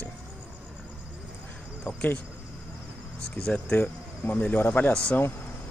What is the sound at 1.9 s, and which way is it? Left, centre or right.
Speech, centre.